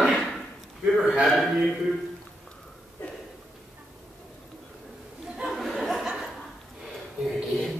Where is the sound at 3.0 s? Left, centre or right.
Left.